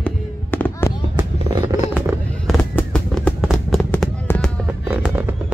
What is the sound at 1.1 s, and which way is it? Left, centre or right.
Fireworks, centre.